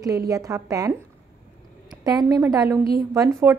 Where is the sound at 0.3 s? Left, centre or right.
Centre.